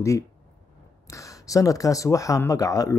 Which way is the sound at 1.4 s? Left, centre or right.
Left.